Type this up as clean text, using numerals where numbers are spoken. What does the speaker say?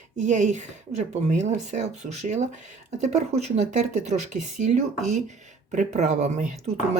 І я їх вже помила, все обсушила. А тепер хочу натерти трошки сіллю і приправами. Тут у